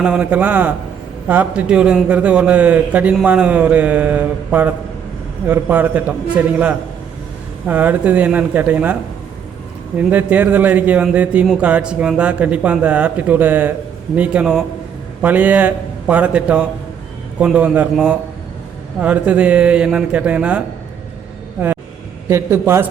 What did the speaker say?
மாணவனுக்கெல்லாம் ஆப்டிடியூடுங்கிறது ஒரு கடினமான ஒரு பாடத்திட்டம், சரிங்களா? அடுத்தது என்னென்னு கேட்டிங்கன்னா, இந்த தேர்தல் அறிக்கை வந்து திமுக ஆட்சிக்கு வந்தால் கண்டிப்பாக அந்த ஆப்டிடியூடை நீக்கணும், பழைய பாடத்திட்டம் கொண்டு வந்துடணும். அடுத்தது என்னென்னு கேட்டிங்கன்னா, டெட்டு பாஸ்.